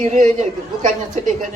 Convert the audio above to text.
Je, bukannya sedih kerana.